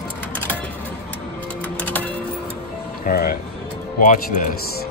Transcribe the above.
All right, watch this.